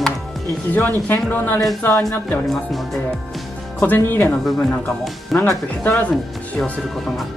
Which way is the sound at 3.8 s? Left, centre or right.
Left.